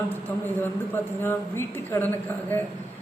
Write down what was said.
திட்டம் இது வந்து பார்த்திங்கன்னா வீட்டு கடனுக்காக.